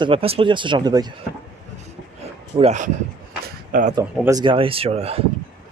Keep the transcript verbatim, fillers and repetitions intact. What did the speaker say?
Ça devrait pas se produire ce genre de bug. Oula. Alors attends, on va se garer sur le...